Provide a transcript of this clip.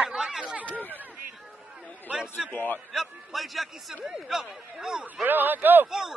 Right next to him. Play him simple. Block. Yep. Play Jackie simple. Go. Forward. Right on, go. Forward.